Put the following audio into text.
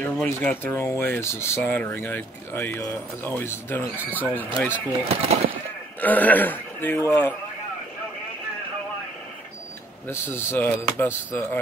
Everybody's got their own ways of soldering. I've always done it since I was in high school. This is the best.